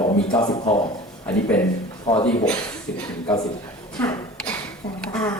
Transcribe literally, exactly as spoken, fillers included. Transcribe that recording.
มี เก้าสิบ ข้อ อันนี้เป็นข้อที่ หกสิบถึงเก้าสิบ ค่ะ อ่า